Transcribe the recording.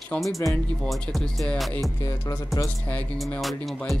Xiaomi brand की watch है तो इससे एक थोड़ा सा ट्रस्ट है, क्योंकि मैं ऑलरेडी मोबाइल।